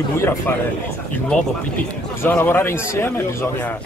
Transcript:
A fare il nuovo PD. Bisogna lavorare insieme, bisogna